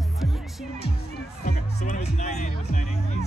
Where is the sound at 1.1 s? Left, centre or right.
Left.